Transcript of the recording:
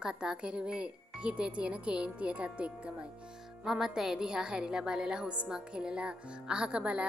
කතා කෙරුවේ හිතේ තියෙන කේන්තියටත් එක්කමයි. මමත් ඇය දිහා හැරිලා බලලා හුස්මක් හෙළලා අහක බලා.